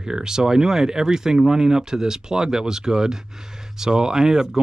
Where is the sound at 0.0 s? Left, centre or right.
Right.